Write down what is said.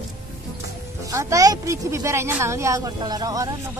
Ang tai prithibi beraina nangliya Agartala ro oro no.